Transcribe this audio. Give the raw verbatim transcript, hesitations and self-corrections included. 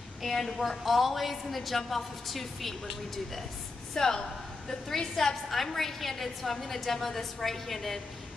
And we're always gonna jump off of two feet when we do this. So the three steps, I'm right-handed, so I'm gonna demo this right-handed.